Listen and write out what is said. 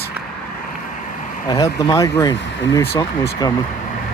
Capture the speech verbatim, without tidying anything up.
I had the migraine. I knew something was coming.